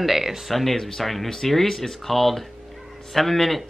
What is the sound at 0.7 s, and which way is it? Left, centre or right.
Speech, centre.